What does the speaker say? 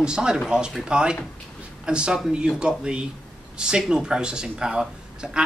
Alongside a Raspberry Pi, and suddenly you've got the signal processing power to